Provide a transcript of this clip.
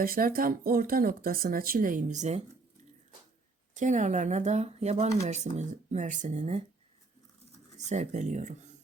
Arkadaşlar, tam orta noktasına çileğimizi, kenarlarına da yaban mersinini serpeliyorum.